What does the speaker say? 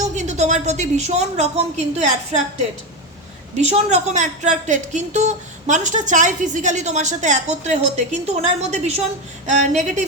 কিন্তু তোমার প্রতি ভীষণ রকম কিন্তু অ্যাট্রাক্টেড, ভীষণ রকম অ্যাট্রাক্টেড। কিন্তু মানুষটা চায় ফিজিক্যালি তোমার সাথে একত্রে হতে, কিন্তু ওনার মধ্যে ভীষণ নেগেটিভ।